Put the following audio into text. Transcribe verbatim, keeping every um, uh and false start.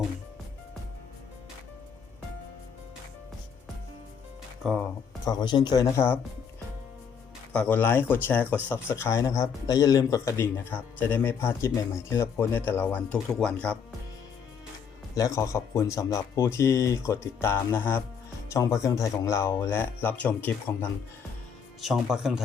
ก็ฝากไว้เช่นเคยนะครับ ฝากกดไลค์ กดแชร์ กด Subscribe นะครับ และอย่าลืมกดกระดิ่งนะครับ จะได้ไม่พลาดคลิปใหม่ๆที่เราโพสต์ในแต่ละวันทุกๆวันครับ และขอขอบคุณสำหรับผู้ที่กดติดตามนะครับ ช่องพระเครื่องไทยของเรา และรับชมคลิปของทางช่องพระเครื่องไทย